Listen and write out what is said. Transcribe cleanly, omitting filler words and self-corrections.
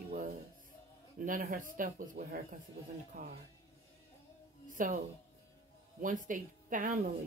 Was. None of her stuff was with her because it was in the car. So once they finally